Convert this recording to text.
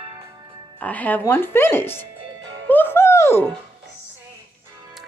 I have one finished. Woohoo!